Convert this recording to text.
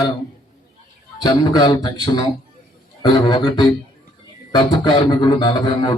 చర్మకాల pension అది 1, డబ్బు కార్మికులు 43.